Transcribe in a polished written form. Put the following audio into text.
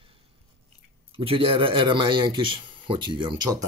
Úgyhogy erre már ilyen kis, hogy hívjam, csatár.